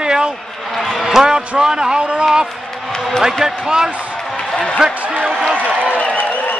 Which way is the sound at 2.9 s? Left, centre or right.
Centre.